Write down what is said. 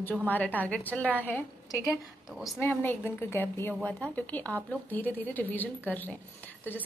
जो हमारा टारगेट चल रहा है, ठीक है, तो उसमें हमने एक दिन का गैप दिया हुआ था क्योंकि आप लोग धीरे धीरे रिवीजन कर रहे हैं। तो जैसे